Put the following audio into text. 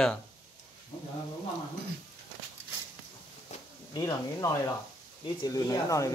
Dib los nws noj li los, dib txiv lws nws noj li.